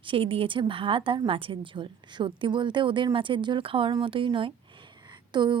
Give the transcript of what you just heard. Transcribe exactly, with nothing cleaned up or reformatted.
সেই দিয়েছে ভাত আর মাছের ঝোল। সত্যি বলতে ওদের মাছের ঝোল খাওয়ার মতোই নয়। তো।